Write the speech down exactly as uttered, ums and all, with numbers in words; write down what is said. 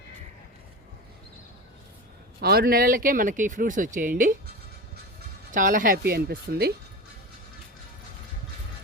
ఆరు నెలలకే మనకి ఫ్రూట్స్ వచ్చాయండి. చాలా హ్యాపీ అనిపిస్తుంది.